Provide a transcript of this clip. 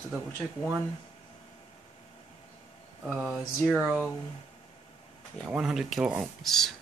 To double check, 1, 0, yeah, 100 kiloohms.